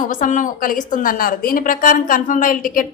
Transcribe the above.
ఉపశమనం కలిగిస్తుందన్నారు. దీని ప్రకారం కన్ఫర్మ్ రైలు టికెట్.